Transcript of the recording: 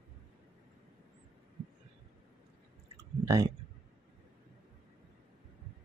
Đây.